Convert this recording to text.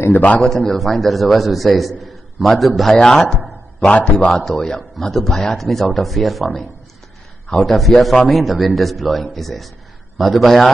In the Bhagavatam, you'll find there is a verse which says, Madhu bhayat vati vatoyam. Madhu bhayat means out of fear for me. Out of fear for me, the wind is blowing, he says. Madhu bhayat.